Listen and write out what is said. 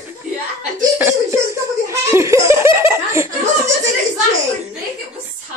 Yeah. You didn't even show the top of your head. It must have been your chin. Exactly big. It was.